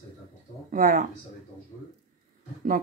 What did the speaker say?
Voilà. Donc.